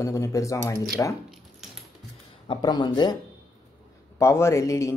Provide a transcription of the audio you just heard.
வந்து கொஞ்சம் பெருசாக வாங்கியிருக்கிறேன். அப்புறம் வந்து பவர் எல்இடி.